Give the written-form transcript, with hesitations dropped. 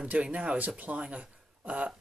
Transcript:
I'm doing now is applying a